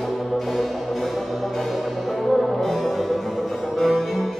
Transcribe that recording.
(no speech)